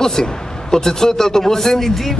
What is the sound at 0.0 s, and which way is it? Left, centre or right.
A man's voice, centre.